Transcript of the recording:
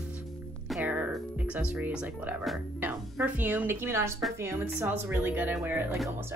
Hair, accessories, like whatever. No, perfume, Nicki Minaj's perfume. It smells really good. I wear it like almost